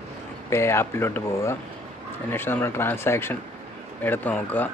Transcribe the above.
പേ ആപ്പിലോട്ട് പോവുക. അതിനുശേഷം നമ്മൾ ട്രാൻസാക്ഷൻ എടുത്ത് നോക്കുക.